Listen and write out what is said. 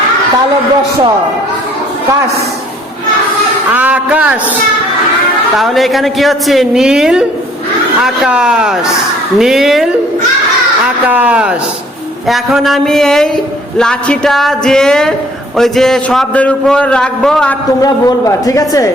তালব্য কাশ, আকাশ। তাহলে এখানে কি হচ্ছে? নীল আকাশ, নীল আকাশ। এখন আমি এই লাঠিটা যে ওই যে শব্দের উপর রাখবো আর তোমরা বলবা, ঠিক আছে?